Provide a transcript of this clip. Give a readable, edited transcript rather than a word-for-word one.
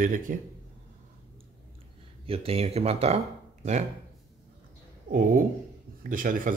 Ele aqui. Eu tenho que matar, né? Ou deixar de fazer.